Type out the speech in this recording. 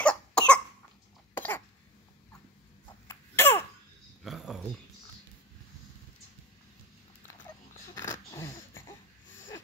Uh-oh.